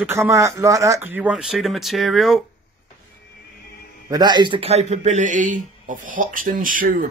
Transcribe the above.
To come out like that because you won't see the material. But that is the capability of Hoxton Shoe